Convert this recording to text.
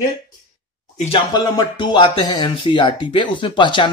Example number 2 आते हैं NCERT पे, उसमें पहचान।